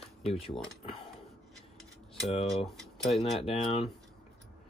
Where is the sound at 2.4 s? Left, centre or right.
Centre.